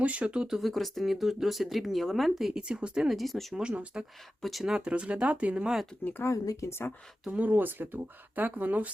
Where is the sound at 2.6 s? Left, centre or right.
Right.